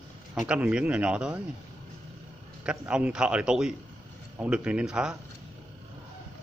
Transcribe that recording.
Không cắt một miếng nhỏ nhỏ thôi. Cắt ong thợ thì tội, ong đực thì nên phá.